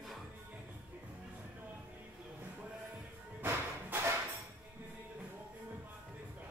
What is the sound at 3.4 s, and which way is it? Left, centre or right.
Music, right.